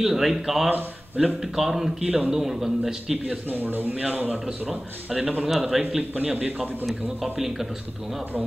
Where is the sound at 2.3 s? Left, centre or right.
Centre.